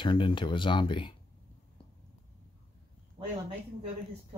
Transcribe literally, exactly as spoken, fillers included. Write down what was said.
Turned into a zombie. Layla, make him go to his pillow.